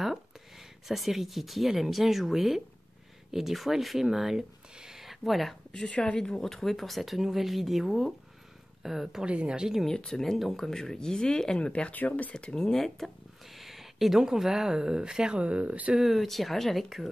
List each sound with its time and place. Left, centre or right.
0.8 s speech: centre
4.7 s a sound: centre
5.7 s speech: left
6.1 s speech: centre
9.2 s speech: right
9.8 s speech: centre
11.9 s speech: left; by 13.1 s centre
13.6 s speech: centre
15.4 s speech: right
16.0 s speech: centre